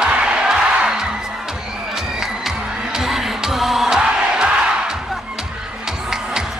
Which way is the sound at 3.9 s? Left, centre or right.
Centre.